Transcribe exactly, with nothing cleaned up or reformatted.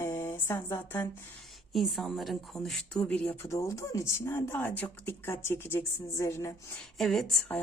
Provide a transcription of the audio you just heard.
Ee, sen zaten insanların konuştuğu bir yapıda olduğun için yani daha çok dikkat çekeceksin üzerine. Evet.